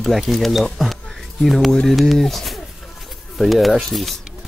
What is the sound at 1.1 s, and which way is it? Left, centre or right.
Music, centre.